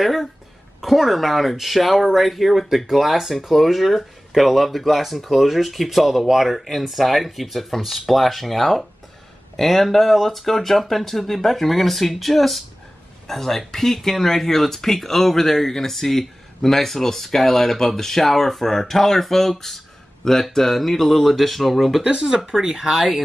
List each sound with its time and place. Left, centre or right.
0.0 s a sound: centre
0.7 s speech: centre
20.5 s speech: centre
22.0 s speech: right
22.6 s speech: centre